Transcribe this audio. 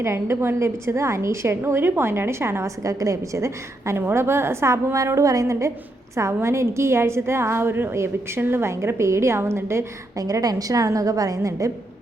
2 point ലഭിച്ചത് അനീഷേട്ടന്, 1 പോയിന്റാണ് ഷാനവാസിക്കാക്ക് ലഭിച്ചത്. അനുമോളപ്പോൾ സാബുമാനോട് പറയുന്നുണ്ട്, സാബുമോൻ എനിക്ക് ഈ ആഴ്ചത്തെ ആ ഒരു എവിക്ഷനിൽ ഭയങ്കര പേടിയാവുന്നുണ്ട്, ഭയങ്കര ടെൻഷനാണെന്നൊക്കെ പറയുന്നുണ്ട്.